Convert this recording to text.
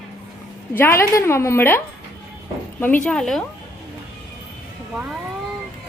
झालं धनवा ममड मम्मी झालं. वा.